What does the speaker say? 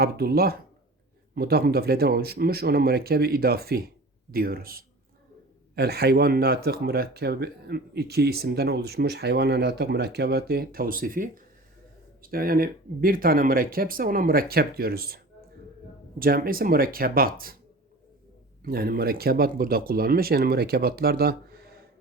Abdullah mudaf mudafileden oluşmuş. Ona mürekkebi idafi diyoruz. El hayvan natık mürekkeb iki isimden oluşmuş hayvan natık mürekkebatı tavsifi. İşte yani bir tane mürekkepse ona mürekkep diyoruz. Cem ise mürekkebat. Yani mürekkebat burada kullanmış. Yani mürekkebatlar da.